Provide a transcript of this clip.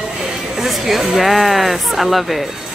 Is this cute? Yes, I love it.